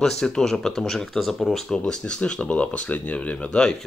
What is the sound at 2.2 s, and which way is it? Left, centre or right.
Speech, left.